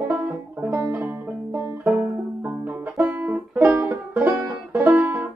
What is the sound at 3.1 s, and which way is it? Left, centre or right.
Music, right.